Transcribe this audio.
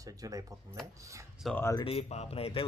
Schedule అయిపోతుంది. So already పాపనైతే